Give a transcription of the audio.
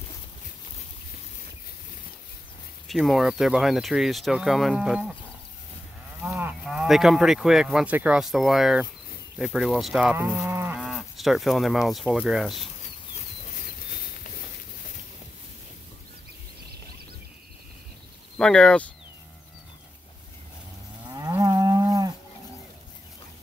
A few more up there behind the trees still coming, but they come pretty quick. Once they cross the wire, they pretty well stop and start filling their mouths full of grass. Come on, girls.